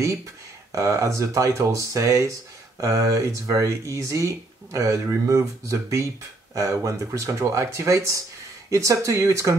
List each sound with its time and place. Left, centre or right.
0.7 s speech: right